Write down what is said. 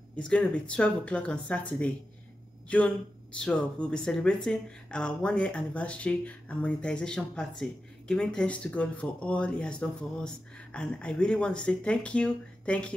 It's going to be 12 o'clock on Saturday, June 12. We'll be celebrating our 1 year anniversary and monetization party, giving thanks to God for all He has done for us. And I really want to say thank you, thank you.